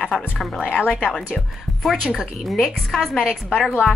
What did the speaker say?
I thought it was creme brulee. I like that one too. Fortune Cookie, NYX Cosmetics Buttergloss